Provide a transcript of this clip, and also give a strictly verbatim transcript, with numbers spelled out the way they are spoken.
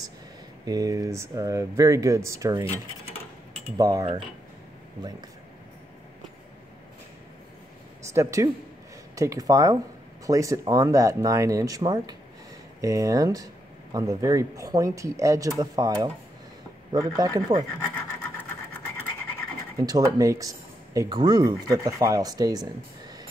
Is a very good stirring bar length. Step two, take your file, place it on that nine inch mark, and on the very pointy edge of the file, rub it back and forth until it makes a groove that the file stays in.